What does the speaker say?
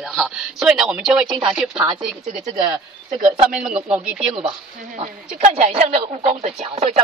了哈。所以呢，我们就会经常去爬这个上面那个五支顶有无？就看起来像那个蜈蚣的脚，所以叫。